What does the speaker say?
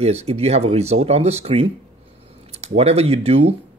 Is if you have a result on the screen, whatever you do